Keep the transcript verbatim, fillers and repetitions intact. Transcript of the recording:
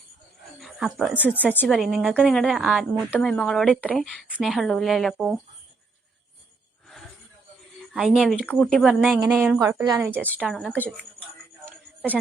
അപ്പോൾ സച്ചി പറയും, നിങ്ങൾക്ക് നിങ്ങളുടെ മൂത്ത മരുമകളോട് ഇത്രയും സ്നേഹമുള്ളൂല്ലോ, അപ്പോൾ അതിന് അവർക്ക് കുട്ടി പറഞ്ഞാൽ എങ്ങനെയായാലും കുഴപ്പമില്ലാന്ന് വിചാരിച്ചിട്ടാണോ എന്നൊക്കെ ചോദിക്കും. അപ്പോൾ.